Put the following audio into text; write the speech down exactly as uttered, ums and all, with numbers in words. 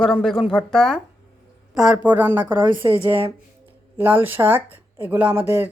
গরম বেগুন ভর্তা। তারপর রান্না করা হয়েছে এই যে লাল শাক, এগুলো আমাদের।